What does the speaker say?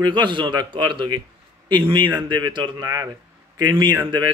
Alcune cose sono d'accordo che il Milan deve tornare, che il Milan deve